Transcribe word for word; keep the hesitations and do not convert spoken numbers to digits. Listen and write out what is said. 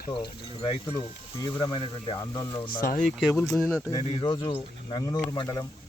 రైతులు తీవ్రమైనటువంటి ఆందోళనలో ఉన్నారు. సాయి కేబుల్ గుంజినట్టు. నేను ఈరోజు నంగునూరు మండలం.